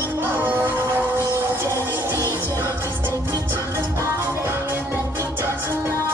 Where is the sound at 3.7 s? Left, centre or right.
Right.